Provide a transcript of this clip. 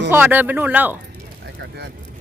พ่อเดินไปนู่นแล้ว ไปก่อนเดิน.